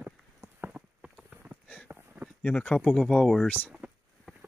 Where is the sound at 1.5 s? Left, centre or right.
Right.